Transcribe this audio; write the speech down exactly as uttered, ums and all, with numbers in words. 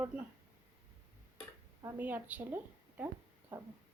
আমি আর ছেলে এটা খাবো।